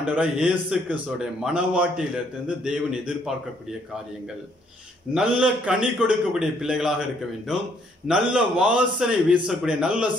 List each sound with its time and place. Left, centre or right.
0.0 s a man's voice: centre
5.1 s a man's voice: centre